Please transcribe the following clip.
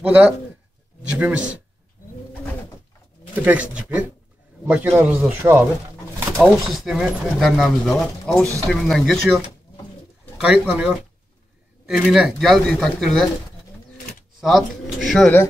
Bu da cipimiz. Tipex cipi. Makinamız da şu abi. Avuz sistemi derneğimizde var. Avuz sisteminden geçiyor. Kayıtlanıyor. Evine geldiği takdirde saat şöyle.